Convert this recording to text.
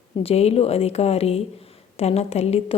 Jail అధికారి తన తల్లితో.